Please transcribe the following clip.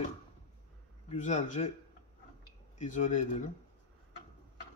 Güzelce izole edelim.